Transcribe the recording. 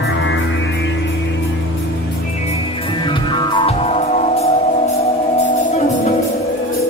(no speech)